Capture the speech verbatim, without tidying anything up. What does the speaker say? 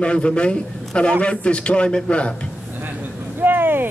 Over me, and I wrote this climate rap. Yay!